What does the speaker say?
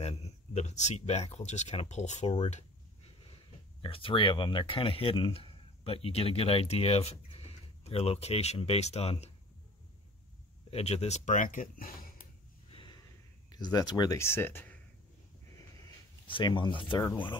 Then the seat back will just kind of pull forward. There are three of them. They're kind of hidden, but you get a good idea of their location based on the edge of this bracket, because that's where they sit. Same on the third one.